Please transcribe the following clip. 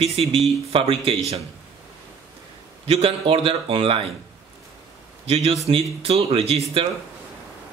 PCB fabrication. You can order online. You just need to register.